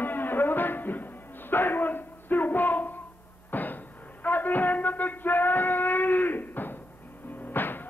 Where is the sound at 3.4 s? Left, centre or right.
Left.